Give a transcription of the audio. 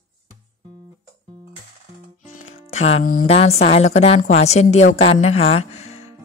ทางด้านซ้ายแล้วก็ด้านขวาเช่นเดียวกันนะคะ